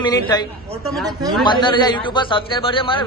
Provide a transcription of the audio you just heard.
Minute થઈ. 15,000 YouTube પર subscriber છે મારા.